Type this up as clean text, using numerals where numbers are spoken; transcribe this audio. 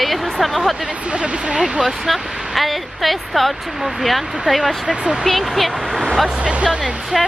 Jeżdżą samochody, więc może być trochę głośno, ale to jest to, o czym mówiłam. Tutaj właśnie tak są pięknie oświetlone drzewa.